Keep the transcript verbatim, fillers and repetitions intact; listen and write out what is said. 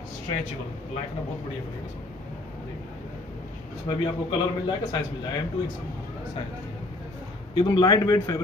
Stretchable, Lycra बहुत बढ़िया fabric है इसमें। इसमें भी आपको कलर मिल जाएगा, साइज मिल जाएगा, M to x size, एकदम light weight fabric.